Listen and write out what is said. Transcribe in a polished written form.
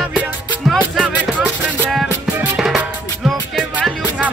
No sabe comprender lo que vale un amor.